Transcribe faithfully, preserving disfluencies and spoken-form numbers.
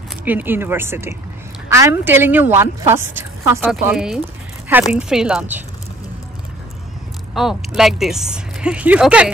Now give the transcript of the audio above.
In university. I'm telling you one first. First of all, Okay. having free lunch. Oh. Like this. You Okay. can.